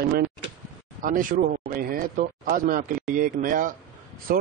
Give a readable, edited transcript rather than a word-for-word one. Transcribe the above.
Assignment आने शुरू हो गए हैं। तो आज मैं आपके लिए एक नया सोर्स।